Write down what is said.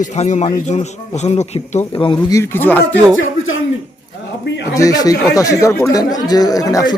স্থানীয় মানুষজন প্রচণ্ড ক্ষিপ্ত এবং রুগীর কিছু আত্মীয় যে সেই কথা স্বীকার করলেন যে এখানে 100।